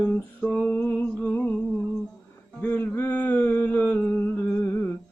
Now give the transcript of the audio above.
Soldu, bülbül öldü.